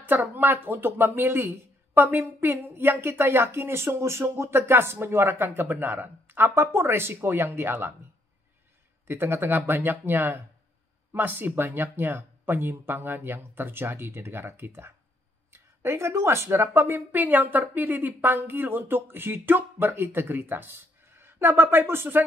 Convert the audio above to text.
Cermat untuk memilih pemimpin yang kita yakini sungguh-sungguh tegas menyuarakan kebenaran, apapun resiko yang dialami. Di tengah-tengah masih banyaknya penyimpangan yang terjadi di negara kita. Dan yang kedua, saudara, pemimpin yang terpilih dipanggil untuk hidup berintegritas. Nah, Bapak Ibu Saudara.